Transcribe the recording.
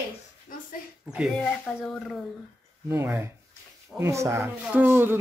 Não sei. O quê? Ele vai fazer o rolo. Não é. Não sabe. Tudo.